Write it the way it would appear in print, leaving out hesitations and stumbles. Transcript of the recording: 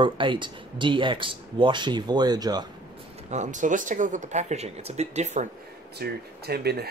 08DX Washi Voyager. So let's take a look at the packaging. It's a bit different to Tenbin